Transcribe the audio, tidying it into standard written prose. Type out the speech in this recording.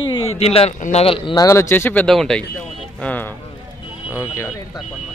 దీంట్లో నగలు వచ్చేసి పెద్దగా ఉంటాయి. ఓకే. రేటు తక్కువ.